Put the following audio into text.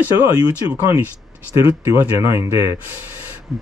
社が YouTube 管理してるっていうわけじゃないんで、